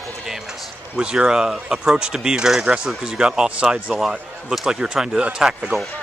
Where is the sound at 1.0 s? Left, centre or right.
Centre.